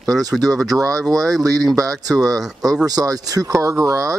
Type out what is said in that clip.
Notice we do have a driveway leading back to a oversized two-car garage.